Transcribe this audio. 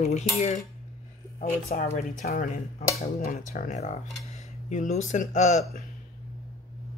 Here. Oh, it's already turning. Okay, we want to turn it off. You loosen up.